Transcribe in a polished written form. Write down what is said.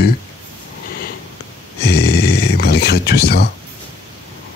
Et malgré tout ça,